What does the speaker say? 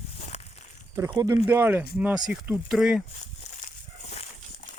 Переходимо далі. У нас їх тут три.